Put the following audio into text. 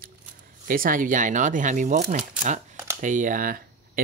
Cái size chiều dài nó thì 21 này. Đó. Thì em.